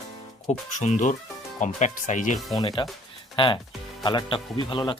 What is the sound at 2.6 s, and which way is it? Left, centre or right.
Speech, centre.